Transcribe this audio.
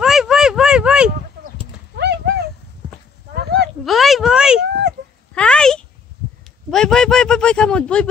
Boy, boy, boy, boy. Boy, boy. Hi. Boy, boy, boy, boy, boy, come on. Boy, boy.